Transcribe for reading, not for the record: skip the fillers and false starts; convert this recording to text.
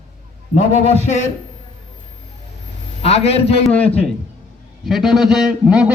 নববর্ষের আগের যেই হয়েছে সেটা হলো যে।